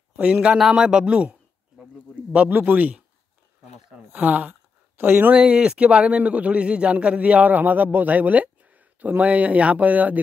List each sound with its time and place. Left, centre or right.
0.1 s speech: right
0.6 s a sound: centre
2.3 s a man's voice: right
5.0 s speech: right
5.4 s a man's voice: right